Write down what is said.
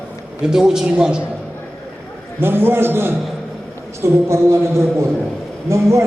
Это очень важно. Нам важно, чтобы парламент работал. Нам важно,